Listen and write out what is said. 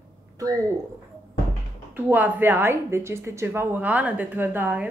Tu aveai, deci este ceva, o rană de trădare.